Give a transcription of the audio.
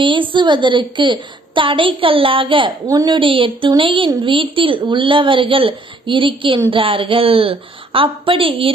பேசுவதற்கு தடைக்கல்லாக உன்னுடைய துணையின் வீட்டில் உள்ளவர்கள் இருக்கின்றார்கள். அப்படி.